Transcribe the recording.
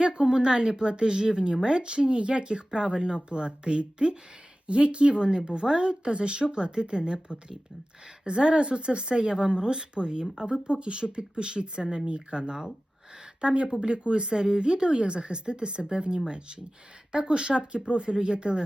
Комунальні платежі в Німеччині, як їх правильно платити, які вони бувають та за що платити не потрібно. Зараз оце все я вам розповім, а ви поки що підпишіться на мій канал. Там я публікую серію відео, як захистити себе в Німеччині. Також в шапці профілю є телеграм.